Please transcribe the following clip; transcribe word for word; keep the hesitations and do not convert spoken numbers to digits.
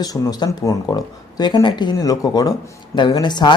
শূন্যস্থান পূরণ করো। তো এখানে একটি জিনিস লক্ষ্য করো, দেখো এখানে সাত।